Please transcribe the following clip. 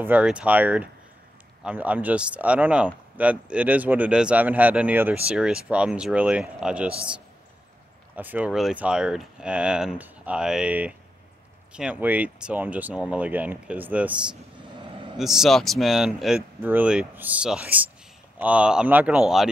Very tired. I'm just, I don't know. That it is what it is. I haven't had any other serious problems really. I feel really tired and I can't wait till I'm just normal again, because this sucks, man. It really sucks. I'm not gonna lie to